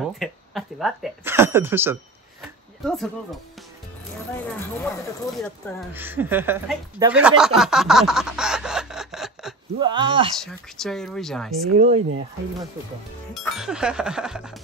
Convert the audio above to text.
待って待って。どうした？どうぞどうぞ。やばいな、思ってた通りだったな。はい、ダブルベッド。うわー、めちゃくちゃエロいじゃないですか。エロいね。入りましょうか。